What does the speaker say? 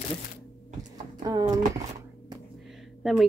Then we